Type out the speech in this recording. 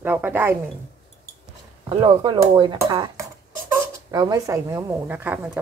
เราก็ได้หนึ่ง โรยก็โรยนะคะ เราไม่ใส่เนื้อหมูนะคะมันจะ